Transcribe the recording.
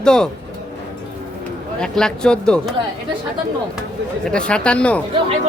1,14,000। এটা 57। এটা 57।